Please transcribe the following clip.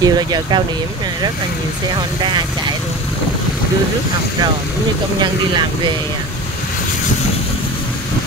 Chiều là giờ cao điểm, rất là nhiều xe Honda chạy luôn, đưa rước học trò cũng như công nhân đi làm về.